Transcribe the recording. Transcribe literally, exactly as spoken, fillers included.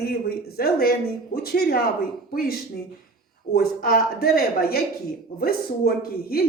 Зелений, кучерявий, пишний. Ось, а дерева які? Високі, гілля.